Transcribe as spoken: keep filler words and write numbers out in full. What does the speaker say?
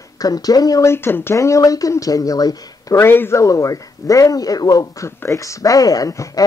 Continually, continually, continually. Praise the Lord. Then it will expand.